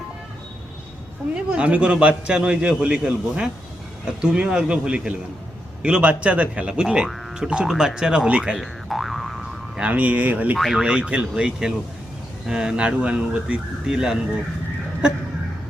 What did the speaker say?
অমনি বলছো। আমি কোনো বাচ্চা নই যে হোলি খেলবো, হ্যাঁ? আর তুমিও একদম হোলি খেলবে না। এগুলো বাচ্চাদের খেলা, বুঝলে? ছোট ছোট বাচ্চারা হোলি খেলে। আমি এই হোলি খেলবো, এই খেলবো, এই খেলবো, হ্যাঁ, নাড়ু আনবো, তিল আনবো।